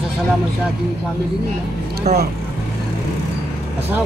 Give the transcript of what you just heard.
Salamat sa ating family nila. Oh. Asawa.